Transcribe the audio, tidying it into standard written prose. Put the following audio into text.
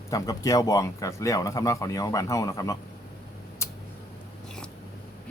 จำกับแก้วบองกับแล้วนะครับเนาะข้าวเหนียวบ้านเฮานะครับเนาะ